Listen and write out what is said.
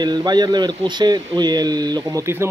El Bayer Leverkusen, uy, el Lokomotiv de